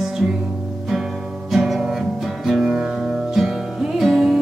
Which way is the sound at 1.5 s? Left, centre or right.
Centre.